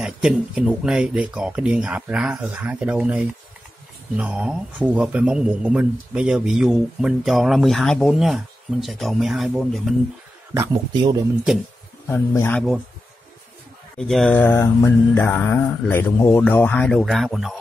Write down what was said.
Chỉnh cái nút này để có cái điện áp ra ở hai cái đầu này nó phù hợp với mong muốn của mình. Bây giờ ví dụ mình chọn là 12V nha, mình sẽ chọn 12V để mình đặt mục tiêu để mình chỉnh thành 12V. Bây giờ mình đã lấy đồng hồ đo hai đầu ra của nó.